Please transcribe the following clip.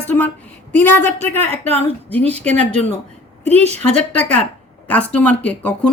Customer 3000 টাকা একটা মানুষ জিনিস কেনার জন্য 30,000 টাকার কাস্টমারকে কখনো।